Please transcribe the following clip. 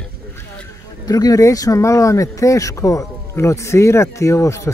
Drugim riječima, malo vam je teško locirati ovo što